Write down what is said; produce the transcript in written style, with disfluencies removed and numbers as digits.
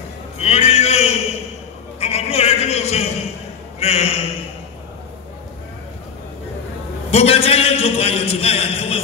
Orí yóò ọmọ àbúrò rẹ tí mo sọ náà. Gbogbo ẹjẹ́ yóò jókòó ayọ̀ tí báyà tẹ́wọ́.